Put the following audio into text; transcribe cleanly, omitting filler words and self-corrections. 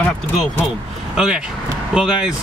I have to go home. Okay, well guys,